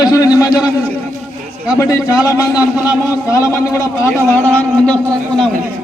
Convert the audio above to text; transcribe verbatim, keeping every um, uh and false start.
నిమజ్జనం కాబట్టి చాలా మంది అనుకున్నాము, చాలా మంది కూడా పాట పాడడానికి ముందు వస్తారు అనుకున్నాము.